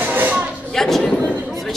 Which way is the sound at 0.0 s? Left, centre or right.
Right.